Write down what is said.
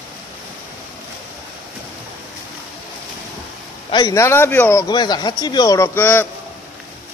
はい、7秒、ごめんなさい、8秒6。